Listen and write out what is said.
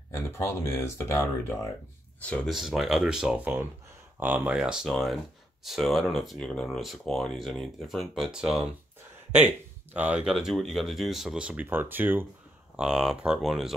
And the problem is the battery died. So this is my other cell phone, my S9. So I don't know if you're going to notice the quality is any different, but hey, you got to do what you got to do. So this will be part two. Part one is